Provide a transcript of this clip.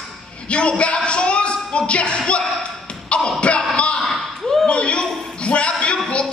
You about yours? Well, guess what? I'm about mine. Will you grab your books?